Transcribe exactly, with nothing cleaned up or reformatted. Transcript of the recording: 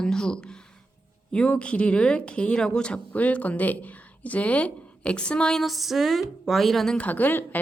후 요 길이를 K라고 잡을 건데 이제 엑스 마이너스 와이라는 각을.